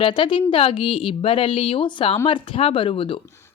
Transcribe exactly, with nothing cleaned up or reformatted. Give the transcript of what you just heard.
ವ್ರತದಿಂದಾಗಿ ಇಬ್ಬರಲ್ಲಿಯೂ ಸಾಮರ್ಥ್ಯ ಬರುವುದು.